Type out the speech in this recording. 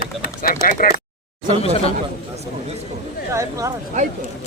Karnataka.